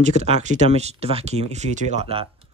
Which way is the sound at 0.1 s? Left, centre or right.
Right.